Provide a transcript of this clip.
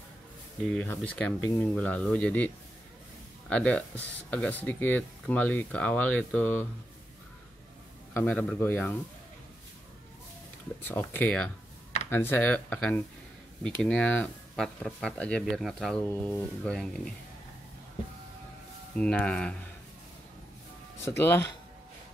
Di habis camping minggu lalu, jadi ada agak sedikit kembali ke awal, yaitu kamera bergoyang. It's okay ya. Nanti saya akan bikinnya part per part aja biar nggak terlalu goyang gini. Nah, setelah.